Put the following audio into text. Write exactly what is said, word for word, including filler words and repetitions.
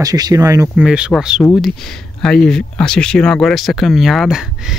Assistiram aí no começo o açude, aí assistiram agora essa caminhada.